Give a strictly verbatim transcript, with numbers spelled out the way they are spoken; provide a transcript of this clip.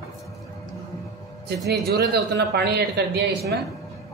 जितनी ज़रूरत है उतना पानी ऐड कर दिया इसमें।